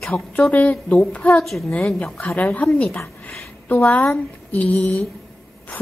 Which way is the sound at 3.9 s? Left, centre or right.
Left.